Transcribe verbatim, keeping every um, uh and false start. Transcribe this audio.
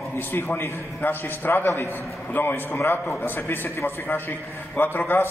I svih onih naših stradalih u Domovinskom ratu, da se prisjetimo svih naših vatrogasaca.